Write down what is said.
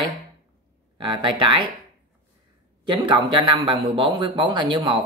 Tay trái. 9 cộng cho 5 bằng 14, viết 4 ta nhớ 1.